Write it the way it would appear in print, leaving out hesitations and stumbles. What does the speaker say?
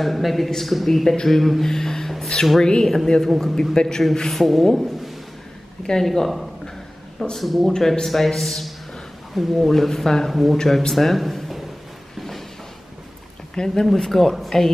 Maybe this could be bedroom 3 and the other one could be bedroom 4. Again, you've got lots of wardrobe space, a wall of wardrobes there. Okay, then we've got a